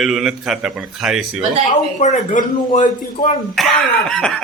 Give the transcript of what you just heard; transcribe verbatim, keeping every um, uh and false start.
પેલું નથી ખાતા પણ ખાય છે હો. બધાય આવું પડે, ઘરનું હોય તે કોણ ક્યાં નાખે?